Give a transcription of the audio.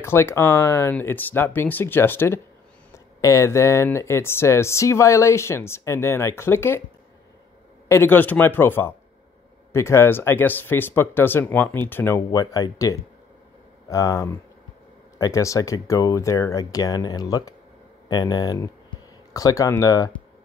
Click on it's not being suggested, and then it says see violations, and then I click it, and it goes to my profile because I guess Facebook doesn't want me to know what I did. I guess I could go there again and look, and then click on the